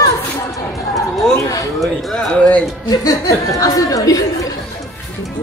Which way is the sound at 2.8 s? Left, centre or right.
Left.